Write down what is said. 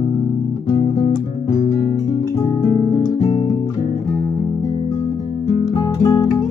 (no speech)